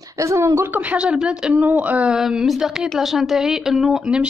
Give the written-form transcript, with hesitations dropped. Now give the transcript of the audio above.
لازم نقول لكم حاجة البنات، انه مصداقية la chaîne تاعي انه نمشي.